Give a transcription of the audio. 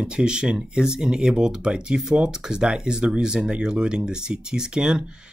Is enabled by default because that is the reason that you're loading the CT scan.